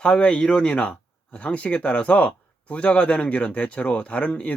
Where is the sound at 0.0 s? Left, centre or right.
Centre.